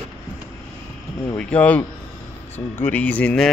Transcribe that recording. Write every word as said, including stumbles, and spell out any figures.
There we go. Some goodies in there.